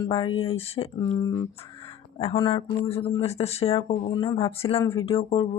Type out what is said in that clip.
বাড়ি এসে এখন আর কোনো কিছু তোমাদের সাথে শেয়ার করবো না, ভাবছিলাম ভিডিও করব।